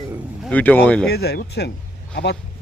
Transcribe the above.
দুইটা মহিলা। খেয়ে যায়, বুঝছেন? আবার।